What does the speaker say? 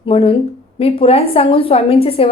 म्हणून मी पुराण सांगून स्वामींची सेवा.